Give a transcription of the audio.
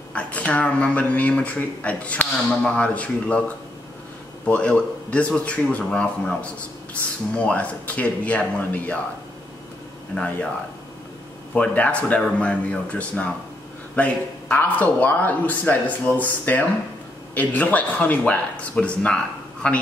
I can't remember the name of the tree. I trying to remember how the tree looked. But this tree was around from when I was small. As a kid, we had one in the yard. In our yard. But that's what that reminded me of just now. Like, after a while, you see like this little stem. It looked like honey wax, but it's not.